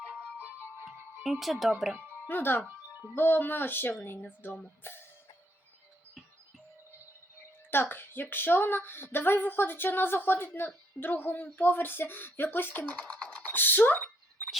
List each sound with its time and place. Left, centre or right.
0.3 s music: right
0.9 s music: centre
2.2 s speech: left
7.7 s speech: left
12.9 s a sound: centre
13.5 s speech: left